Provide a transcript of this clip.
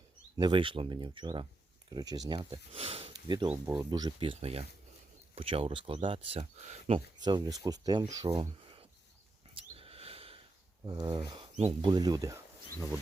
Не вийшло мені вчора, коротше, зняти відео, бо дуже пізно я почав розкладатися. Ну, це у зв'язку з тим, що ну, були люди на.